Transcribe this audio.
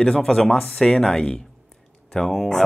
Eles vão fazer uma cena aí. Então,